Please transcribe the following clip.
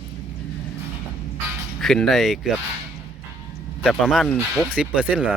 ขึ้นได้เกือบ จะประมาณ 60%แล้ว